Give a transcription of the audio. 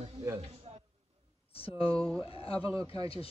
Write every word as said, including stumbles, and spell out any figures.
Yes. So Avalokiteshvara.